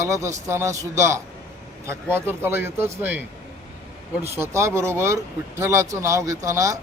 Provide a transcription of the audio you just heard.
चालत असताना सुद्धा थकवा तर त्याला येतच नाही, पण स्वतःबरोबर विठ्ठलाचं नाव घेताना.